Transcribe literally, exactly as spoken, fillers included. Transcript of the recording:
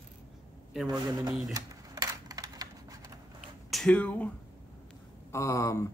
And we're gonna need two um,